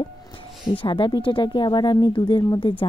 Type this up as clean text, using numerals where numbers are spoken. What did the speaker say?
এই সাদা পিঠেটাকে আবার আমি দুধের মধ্যে।